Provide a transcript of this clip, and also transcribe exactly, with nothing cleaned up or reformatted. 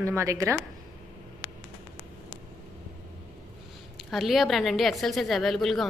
ఉంది మా దగ్గర. అర్లియా బ్రాండ్ అండి. ఎక్సెల్ సైజ్ అవైలబుల్గా.